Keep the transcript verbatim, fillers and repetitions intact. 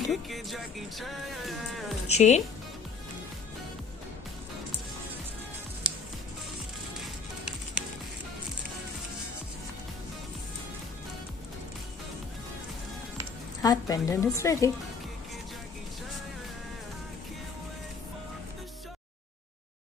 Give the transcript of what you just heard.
Chain. Heart pendant is ready.